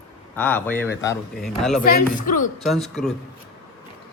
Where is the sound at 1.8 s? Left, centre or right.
Left.